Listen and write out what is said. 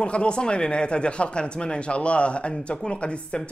قد وصلنا إلى نهاية هذه الحلقة، نتمنى إن شاء الله أن تكونوا قد استمتعتم.